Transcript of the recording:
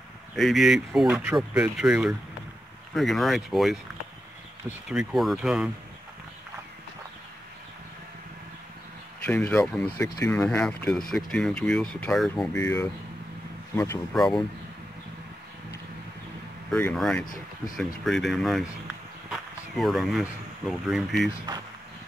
88 Ford truck bed trailer. Friggin' rights, boys. This is 3/4 ton. Changed out from the 16.5 to the 16-inch wheels, so tires won't be as much of a problem. Friggin' rights. This thing's pretty damn nice. Scored on this little dream piece.